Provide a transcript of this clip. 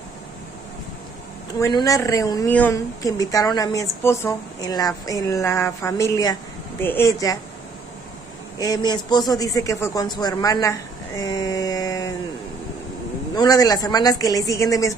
O en una reunión que invitaron a mi esposo en la familia de ella, mi esposo dice que fue con su hermana, una de las hermanas que le siguen de mi esposo.